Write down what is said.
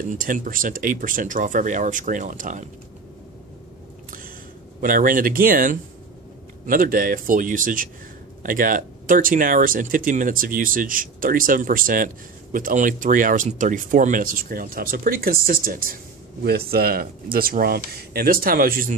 10% to 8% draw for every hour of screen on time. When I ran it again, another day of full usage, I got 13 hours and 50 minutes of usage, 37%, with only 3 hours and 34 minutes of screen on time. So pretty consistent with this ROM. And this time I was using